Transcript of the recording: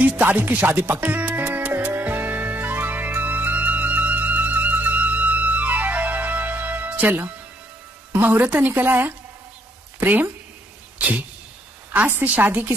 30 तारीख की शादी पक्की। चलो मुहूर्त निकल आया। प्रेम जी, आज से शादी की।